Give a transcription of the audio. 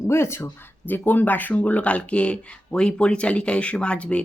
বুঝেছো? যে কোন বাসনগুলো কালকে ওই পরিচালিকা এসে মাজবে।